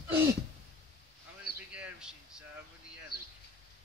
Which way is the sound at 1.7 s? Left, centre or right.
Centre.